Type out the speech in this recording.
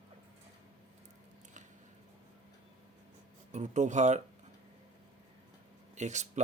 Root over x.